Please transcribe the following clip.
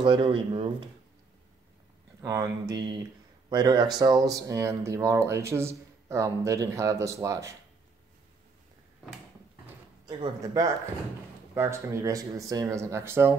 Later removed on the later XLs and the Model Hs, they didn't have this latch. Take a look at the back. The back's going to be basically the same as an XL.